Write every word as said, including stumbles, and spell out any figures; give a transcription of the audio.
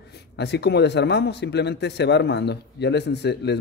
Así como desarmamos, simplemente se va armando. Ya les, les